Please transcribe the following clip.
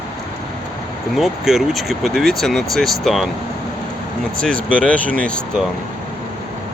Кнопки, ручки, подивіться на цей стан, на цей збережений стан.